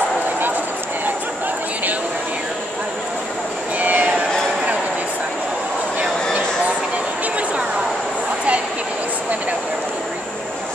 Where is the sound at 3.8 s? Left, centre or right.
Right.